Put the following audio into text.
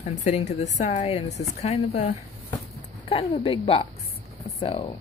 I'm sitting to the side, and this is kind of a big box. So